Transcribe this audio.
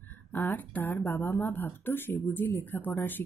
আর তার বাবা মা ভাবতো সে বুঝি লেখাপড়া।